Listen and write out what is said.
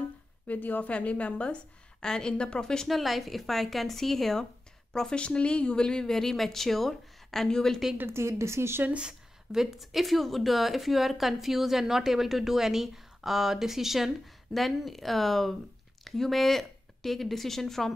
With your family members. And in the professional life, if I can see here, professionally you will be very mature and you will take the decisions with, if you are confused and not able to do any decision, then you may take a decision from